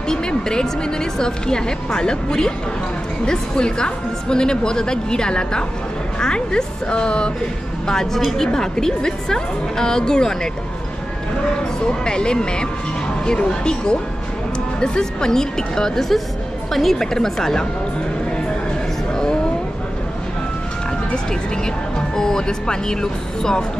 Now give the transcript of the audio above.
में ब्रेड्स में इन्होंने सर्व किया है पालक पूरी, दिस फुल्का जिसमें उन्होंने बहुत ज़्यादा घी डाला था, एंड this बाजरी की भाकरी with some गुड़ on it. सो पहले मैं ये रोटी को, this is paneer tikka, this is paneer butter masala. So I'll be just tasting it. Oh, this paneer looks soft.